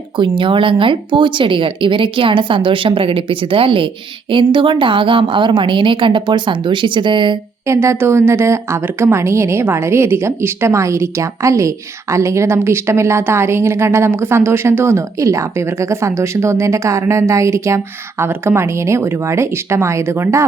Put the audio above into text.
കുഞ്ഞോളങ്ങൾ, പൂച്ചെടികൾ ഇവരൊക്കെയാണ് സന്തോഷം പ്രകടിപ്പിച്ചത് അല്ലേ? എന്തുകൊണ്ടാകാം അവർ മണിയനെ കണ്ടപ്പോൾ സന്തോഷിച്ചത്? എന്താ തോന്നുന്നത്? അവർക്ക് മണിയനെ വളരെയധികം ഇഷ്ടമായിരിക്കാം അല്ലേ? അല്ലെങ്കിൽ നമുക്ക് ഇഷ്ടമില്ലാത്ത ആരെങ്കിലും കണ്ടാൽ നമുക്ക് സന്തോഷം തോന്നും? ഇല്ല. അപ്പോൾ ഇവർക്കൊക്കെ സന്തോഷം തോന്നുന്നതിന്റെ കാരണം എന്തായിരിക്കാം? അവർക്ക് മണിയനെ ഒരുപാട് ഇഷ്ടമായതുകൊണ്ടാവും.